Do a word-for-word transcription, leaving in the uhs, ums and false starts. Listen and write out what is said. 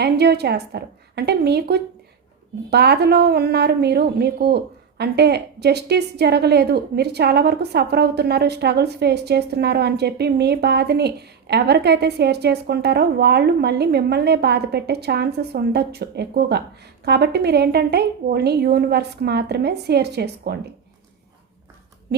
Enjoy చేస్తారు. అంటే మీకు బాధలో ఉన్నారు మీరు, మీకు అంటే జస్టిస్ జరగలేదు, మీరు చాలా వరకు సఫర్ అవుతున్నారు, స్ట్రగుల్స్ ఫేస్ చేస్తున్నారు అని చెప్పి మీ బాధని ఎవరికైతే షేర్ చేసుకుంటారో వాళ్ళు మళ్ళీ మిమ్మల్నే బాధ పెట్టే ఛాన్సెస్ ఉండొచ్చు ఎక్కువగా. కాబట్టి మీరు ఏంటంటే ఓన్లీ యూనివర్స్కి మాత్రమే షేర్ చేసుకోండి.